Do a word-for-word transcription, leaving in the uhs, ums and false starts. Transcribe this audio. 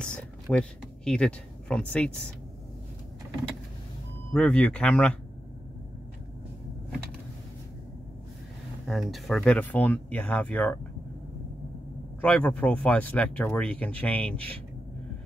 With heated front seats, rear view camera, and for a bit of fun you have your driver profile selector where you can change.